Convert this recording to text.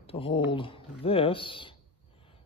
To hold this.